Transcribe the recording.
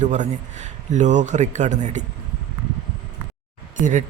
പറഞ്ഞ് ലോക റെക്കോർഡ് നേടി. ഇരട്ടി.